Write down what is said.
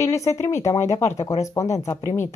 Li se trimite mai departe corespondența primită.